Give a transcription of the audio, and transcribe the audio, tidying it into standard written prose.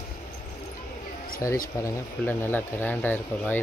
சாரீஸ் பாருங்கள், ஃபுல்லாக நல்லா கிராண்டாக இருக்கும். ராயல்.